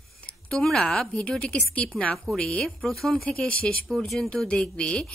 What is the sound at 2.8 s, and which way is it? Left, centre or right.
Speech, centre.